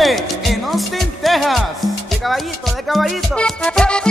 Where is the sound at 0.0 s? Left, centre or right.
Centre.